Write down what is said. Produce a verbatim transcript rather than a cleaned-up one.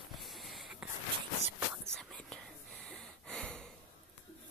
And I'm playing support summon.